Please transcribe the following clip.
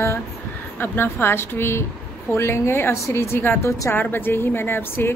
अपना फास्ट भी खोल लेंगे। और श्री जी का तो 4 बजे ही मैंने अब से।